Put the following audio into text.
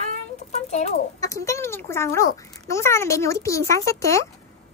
첫 번째로 김땡미님 구상으로 농사하는 매미 ODP 인스 한 세트.